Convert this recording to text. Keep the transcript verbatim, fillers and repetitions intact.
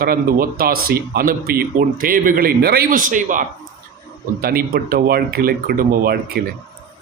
திறந்து ஒத்தாசை அனுப்பி உன் தேவைகளை நிறைவு செய்வார். உன் தனிப்பட்ட வாழ்க்கையிலே, குடும்ப வாழ்க்கையிலே.